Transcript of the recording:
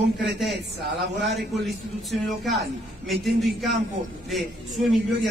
Concretezza, a lavorare con le istituzioni locali, mettendo in campo le sue migliori.